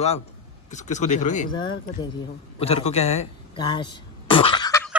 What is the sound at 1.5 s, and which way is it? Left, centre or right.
A man's voice, centre.